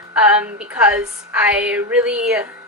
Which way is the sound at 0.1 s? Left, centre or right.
Centre.